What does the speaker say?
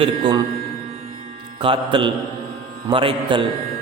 இருக்கும் காத்தல், மறைத்தல்.